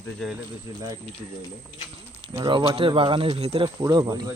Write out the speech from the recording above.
রবার্টের বাগানের ভেতরে পুরো বাড়ি।